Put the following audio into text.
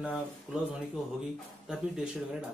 Close होने की होगी तभी डेट शीट वगैरह डाल।